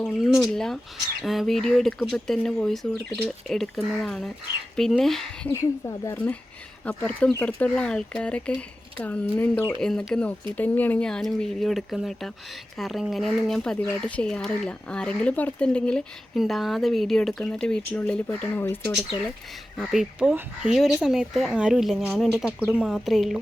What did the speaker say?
ഒന്നുമില്ല. വീഡിയോ എടുക്കുമ്പോൾ തന്നെ വോയിസ് കൊടുത്തിട്ട് എടുക്കുന്നതാണ്. പിന്നെ സാധാരണ അപ്പുറത്തും ഇപ്പുറത്തുള്ള ആൾക്കാരൊക്കെ കാണുന്നുണ്ടോ എന്നൊക്കെ നോക്കിയിട്ട് തന്നെയാണ് ഞാനും വീഡിയോ എടുക്കുന്നത് കേട്ടോ. കാരണം ഇങ്ങനെയൊന്നും ഞാൻ പതിവായിട്ട് ചെയ്യാറില്ല. ആരെങ്കിലും പുറത്തുണ്ടെങ്കിൽ മിണ്ടാതെ വീഡിയോ എടുക്കുന്നിട്ട് വീട്ടിനുള്ളിൽ പോയിട്ടാണ് വോയിസ് കൊടുക്കൽ. അപ്പോൾ ഇപ്പോൾ ഈ ഒരു സമയത്ത് ആരുമില്ല, ഞാനും എന്റെ തക്കുടും മാത്രമേ ഉള്ളൂ.